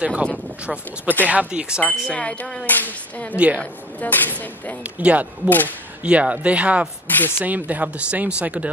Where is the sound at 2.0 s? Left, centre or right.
Centre.